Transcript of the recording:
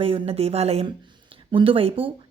ఉన్న దేవాలయం. ముందు వైపు.